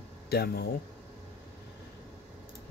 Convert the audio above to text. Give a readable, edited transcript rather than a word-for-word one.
Demo.